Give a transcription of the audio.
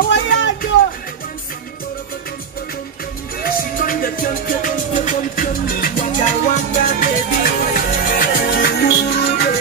What you do? She come the pium pium pium pium pium. Waka waka baby.